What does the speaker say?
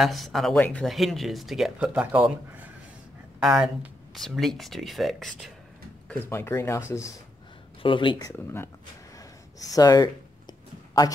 And I'm waiting for the hinges to get put back on and some leaks to be fixed because my greenhouse is full of leaks at the minute. So I